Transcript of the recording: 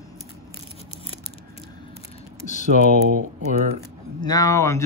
So now I'm